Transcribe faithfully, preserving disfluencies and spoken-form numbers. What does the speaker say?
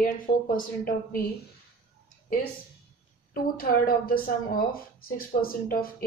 And four percent of B is two thirds of the sum of six percent of A.